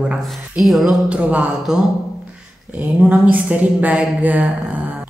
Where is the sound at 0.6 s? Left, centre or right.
Centre.